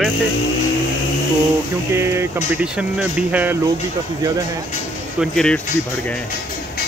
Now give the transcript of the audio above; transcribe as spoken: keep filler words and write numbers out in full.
रहे थे, तो क्योंकि कंपटीशन भी है, लोग भी काफ़ी ज़्यादा हैं, तो इनके रेट्स भी बढ़ गए हैं।